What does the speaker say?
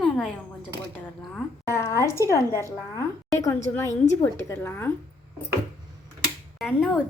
வெங்காயம் கொஞ்சம் போட்டுக்கலாம். அரைச்சிட்டு வந்துடலாம். கொஞ்சமாக இஞ்சி போட்டுக்கலாம். எண்ணெய்.